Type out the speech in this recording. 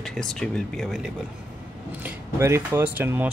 History will be available. Very first and most